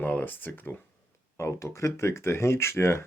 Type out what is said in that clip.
Z cyklu Autokrytyk technicznie.